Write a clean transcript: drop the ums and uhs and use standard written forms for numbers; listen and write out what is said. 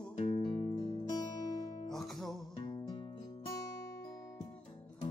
Окно.